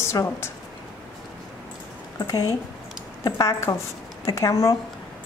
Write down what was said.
Slot. Okay, the back of the camera.